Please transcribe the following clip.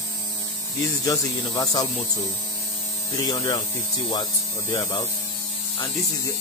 This is just a universal motor, 350 watts or thereabouts. And this is the